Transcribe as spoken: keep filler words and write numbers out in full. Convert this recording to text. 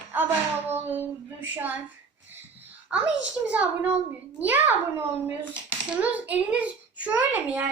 Abone oldu şu an. Ama hiç kimse abone olmuyor. Niye abone olmuyorsunuz? Eliniz şöyle mi yani?